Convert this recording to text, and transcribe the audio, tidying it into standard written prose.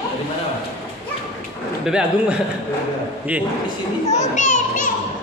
Dari mana, Pak? Bebek Agung, Pak. Nggih. Di sini.